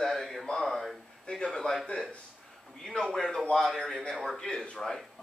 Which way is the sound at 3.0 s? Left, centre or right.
Centre.